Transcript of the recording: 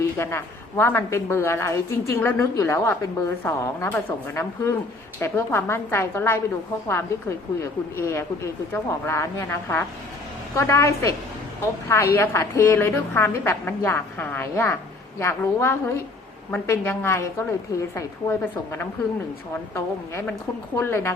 กันนะว่ามันเป็นเบอร์อะไรจริง ๆ แล้วนึกอยู่แล้วว่าเป็นเบอร์2นะผสมกับน้ำผึ้งแต่เพื่อความมั่นใจก็ไล่ไปดูข้อความที่เคยคุยกับคุณเอคุณเอคือเจ้าของร้านเนี่ยนะคะ ก็ได้เสร็จเอาไพลอะค่ะ เทเลยด้วยความที่แบบมันอยากหายอะอยากรู้ว่าเฮ้ยมันเป็นยังไงก็เลยเทใส่ถ้วยผสมกับน้ำผึ้ง1ช้อนโต๊ะอย่างเงี้ยมันข้นๆเลยนะ